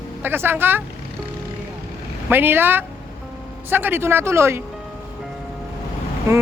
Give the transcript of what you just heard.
Taga saan ka? Maynila? Saan ka dito natuloy?